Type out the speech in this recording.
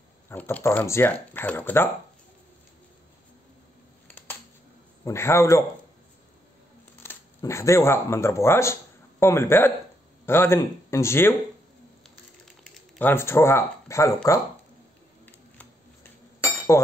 نقطعوها مزيان بحال هكذا ونحاولوا نحضيوها ما نضربوهاش. ومن بعد غادي نجيو غنفتحوها بحال هكا.